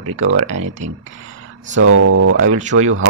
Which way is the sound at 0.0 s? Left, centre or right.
Right.